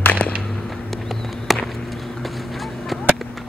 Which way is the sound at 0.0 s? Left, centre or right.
Left.